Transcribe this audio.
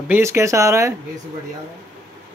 Base कैसा आ रहा है? बेस बढ़िया आ रहा है।